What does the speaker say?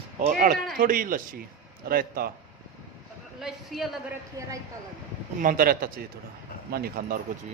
और थोड़ी लस्सी, रायता। लस्सी अलग रखी है, रायता अलग। मन तो रायता चाहिए थोड़ा, मैं नहीं खांदा और कुछ भी।